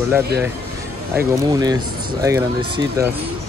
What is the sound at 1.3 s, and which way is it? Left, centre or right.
Speech, centre.